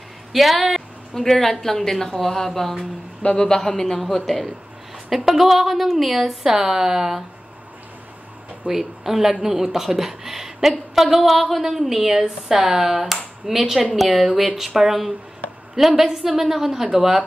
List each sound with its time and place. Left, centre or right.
0.3 s speech: centre
1.1 s a woman's voice: centre
3.3 s a woman's voice: centre
4.0 s a woman's voice: centre
8.6 s a woman's voice: centre